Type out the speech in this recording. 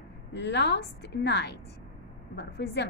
Last night ظرف الزمن.